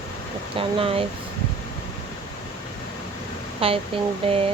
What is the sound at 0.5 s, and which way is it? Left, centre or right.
Speech, right.